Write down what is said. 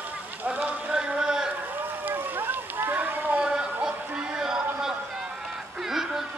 En dan krijgen wij Kerkrade op 4 met Ruben.